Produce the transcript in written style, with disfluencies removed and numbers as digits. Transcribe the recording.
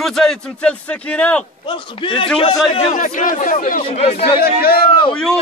تمثال السكينة.